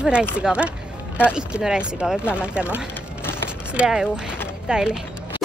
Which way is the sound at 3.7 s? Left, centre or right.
Centre.